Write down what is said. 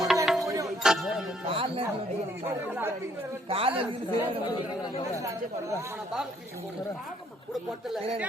கூட பொட்டல.